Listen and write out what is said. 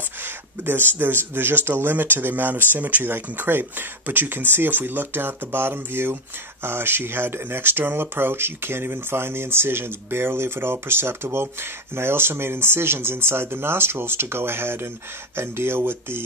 There's just a limit to the amount of symmetry that I can create. But you can see if we look down at the bottom view, she had an external approach. You can't even find the incisions, barely if at all perceptible. And I also made incisions inside the nostrils to go ahead and deal with the